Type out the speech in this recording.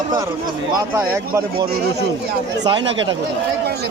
মাথা একবারে বড় রসুন, চাইনা ক্যাটাগরি।